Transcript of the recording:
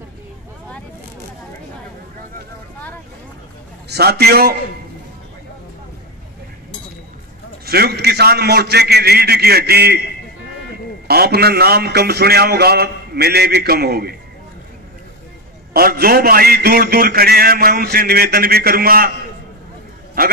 साथियों, संयुक्त किसान मोर्चे की रीढ़ की हड्डी, आपने नाम कम सुना होगा, मिले भी कम हो गए। और जो भाई दूर दूर खड़े हैं, मैं उनसे निवेदन भी करूंगा।